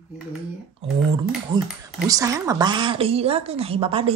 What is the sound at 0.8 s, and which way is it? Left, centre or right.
A woman's voice, centre.